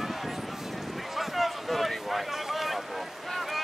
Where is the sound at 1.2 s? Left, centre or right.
Centre.